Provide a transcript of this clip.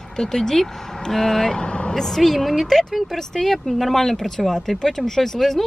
То тоді свій імунітет, він перестає нормально працювати. І потім щось лизнув.